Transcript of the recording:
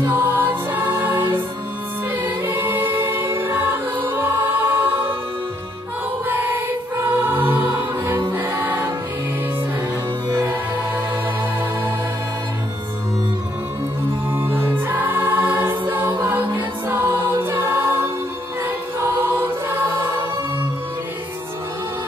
Daughters spinning round the world, away from their families and friends. But as the world gets older and colder, it's